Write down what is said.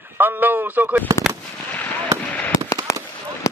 Unload so clear.